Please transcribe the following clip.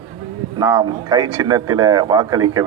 நாம் கை சின்னத்தில் வாக்களிக்க.